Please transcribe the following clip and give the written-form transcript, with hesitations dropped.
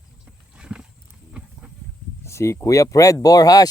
Si Kuya Fred Borjas.